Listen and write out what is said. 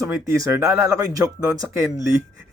Sa may teaser, naalala ko yung joke noon sa Kenli.